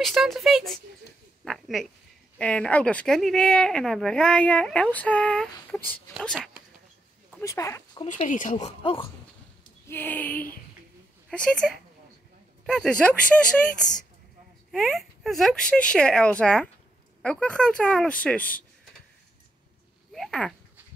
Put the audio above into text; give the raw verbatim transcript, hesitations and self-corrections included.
Is tante Veet? Nou, nee. En oh, dat is Candy weer. En dan hebben we Raya, Elsa. Kom eens, Elsa. Kom eens bij, kom eens bij Riet. Hoog, hoog. Jee. Ga zitten. Dat is ook zus Riet. Hè? Dat is ook zusje Elsa. Ook een grote halfzus. Ja.